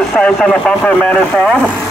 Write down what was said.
Sights on the bumper manifold.